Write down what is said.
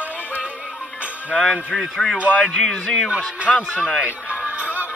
933 YGZ Wisconsinite.